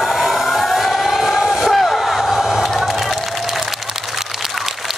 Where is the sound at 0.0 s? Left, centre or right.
Centre.